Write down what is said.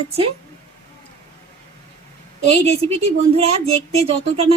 যাচ্ছে। এই রেসিপিটি বন্ধুরা দেখতে যতটা না